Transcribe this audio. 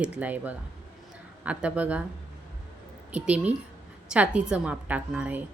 घेतला आहे बघा. आता बघा, इथे मी छातीचं माप टाकणार आहे.